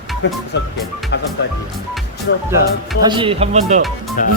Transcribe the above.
다섯 개, 다섯 가지. 자, 다시 한 번 더. 자.